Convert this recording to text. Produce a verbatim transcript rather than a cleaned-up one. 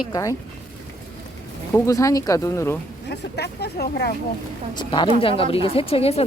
그러니까 보고 사니까 눈으로. 가서 닦아서 하라고. 마른 장갑을 이게 세척해서.